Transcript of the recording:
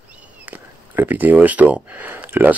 Repitio esto, las